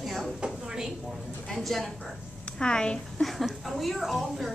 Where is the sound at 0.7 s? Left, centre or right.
Centre.